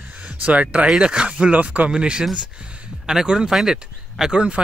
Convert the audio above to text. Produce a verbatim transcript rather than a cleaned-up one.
So I tried a couple of combinations and I couldn't find it. I couldn't find.